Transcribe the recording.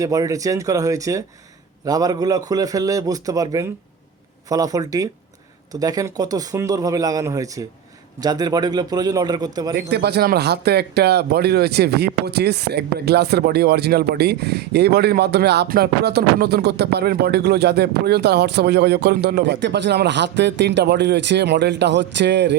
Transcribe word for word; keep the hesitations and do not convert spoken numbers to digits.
বডিটা চেঞ্জ করা হয়েছে, রাবারগুলো খুলে ফেললে বুঝতে পারবেন ফলাফলটি। তো দেখেন কত সুন্দরভাবে লাগানো হয়েছে। যাদের বডিগুলো প্রয়োজন অর্ডার করতে পারে। দেখতে পাচ্ছেন আমার হাতে একটা বডি রয়েছে ভি পঁচিশ, এক গ্লাসের body, original body. এই বডির মাধ্যমে আপনার পুরাতন ফোন নতুন করতে পারবেন। বডিগুলো যাদের প্রয়োজন তারা হোয়াটসঅ্যাপে যোগাযোগ করুন। ধন্যবাদ। দেখতে পাচ্ছেন আমার হাতে তিনটা বডি রয়েছে। মডেলটা হচ্ছে।